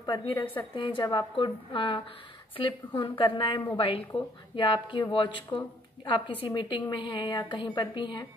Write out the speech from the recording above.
पर भी रख सकते हैं जब आपको स्लिप करना है मोबाइल को या आपकी वॉच को, आप किसी मीटिंग में हैं या कहीं पर भी हैं।